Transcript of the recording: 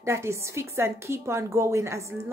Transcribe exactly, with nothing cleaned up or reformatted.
that is fixed and keep on going as long.